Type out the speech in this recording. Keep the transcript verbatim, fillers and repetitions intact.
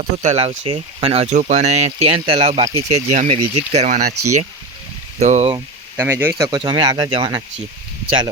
ચોથું તલાવ છે, પણ હજુ પણ ત્યાં તલાવ બાકી છે જે અમે વિઝિટ કરવાના છીએ. તો તમે જોઈ શકો છો, અમે આગળ જવાના છીએ. ચાલો.